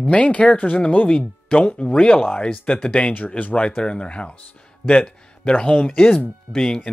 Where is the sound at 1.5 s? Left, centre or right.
Left.